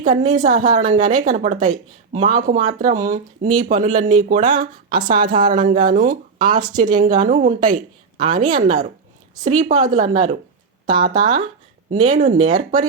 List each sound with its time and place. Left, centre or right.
0.0 s a woman's voice: right